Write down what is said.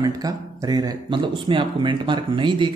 का रह रहा है, मतलब उसमें आपको मिंट मार्क नहीं देख।